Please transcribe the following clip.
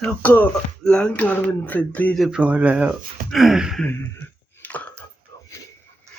แล้วก็ล้างจานเป็นเสร็จที่เรียบร้อยแล้ว